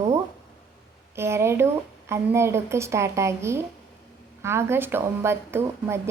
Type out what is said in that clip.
2:12ಕ್ಕೆ ಸ್ಟಾರ್ಟಾಗಿ August 9 ಮಧ್ಯಾಹ್ನ.